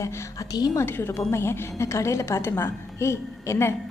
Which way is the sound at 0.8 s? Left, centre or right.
Left.